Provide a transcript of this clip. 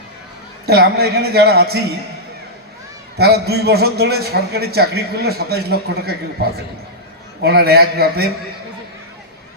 তাহলে আমরা এখানে যারা আছি তারা 2 বছর ধরে সরকারি চাকরি করলে 27 লক্ষ টাকা কেউ পাবেন না। ওনার এক রাতের।